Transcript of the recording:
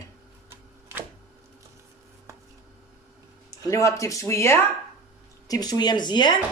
خليوها طيب شوية، طيب شوية مزيان.